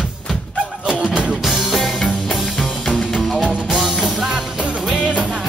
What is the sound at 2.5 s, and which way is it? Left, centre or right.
Music, centre.